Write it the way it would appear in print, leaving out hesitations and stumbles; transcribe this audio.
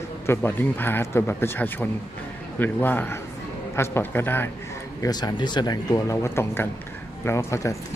ตรวจ boarding pass ตรวจบัตรประชาชน หรือว่าพาสปอร์ตก็ได้ เอกสารที่แสดงตัวเราว่าตรงกัน แล้วเขาจะ